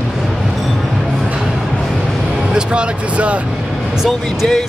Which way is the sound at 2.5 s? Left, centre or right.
Centre.